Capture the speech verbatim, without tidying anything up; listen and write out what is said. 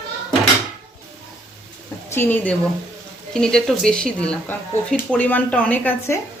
চিনি দেব, চিনিটা একটু বেশি দিলাম কারণ কফির পরিমাণটা অনেক আছে।